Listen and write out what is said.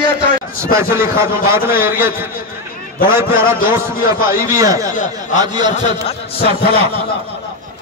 سپیشلی خادم آباد نے ایریا چ بڑا ہی پیارا دوست بھی ہے، بھائی بھی ہے، حاجی ارشد سرتھلا۔